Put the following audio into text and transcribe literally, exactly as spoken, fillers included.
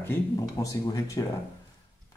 Aqui não consigo retirar.